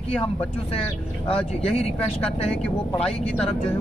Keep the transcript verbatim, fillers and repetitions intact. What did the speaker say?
कि हम बच्चों से यही रिक्वेस्ट करते हैं कि वो पढ़ाई की तरफ जो है।